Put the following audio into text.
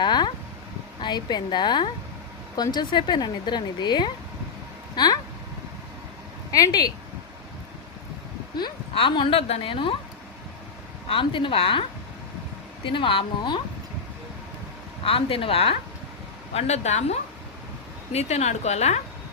అయిపోయిందా? కొంచెం సేపేనా నిద్ర నీది? ఏంటి? ఆమె ఉండొద్దా? నేను ఆమె తినవా? తినవా ఆము? ఆమె తినవా? వండొద్దా ఆము? నీతో ఆడుకోవాలా?